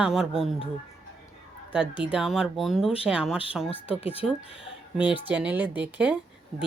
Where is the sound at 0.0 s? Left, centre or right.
Centre.